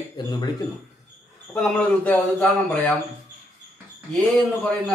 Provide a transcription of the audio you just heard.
എന്ന് വിളിക്കുന്നു. അപ്പോൾ നമ്മളൊരു ഉദാഹരണം പറയാം. എ എന്ന് പറയുന്ന